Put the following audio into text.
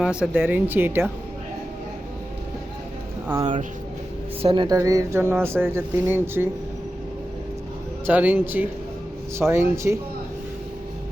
আছে 1.5 ইঞ্চি এটা। আর স্যানিটারির জন্য আছে এই যে 3 ইঞ্চি, 4 ইঞ্চি, 6 ইঞ্চি।